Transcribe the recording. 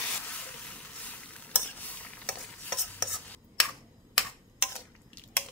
(no speech)